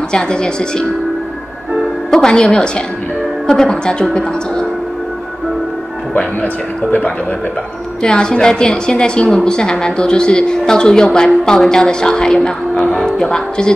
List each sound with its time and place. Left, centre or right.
0.1 s a woman's voice: centre
2.0 s a woman's voice: centre
6.4 s a man's voice: left
8.0 s a woman's voice: centre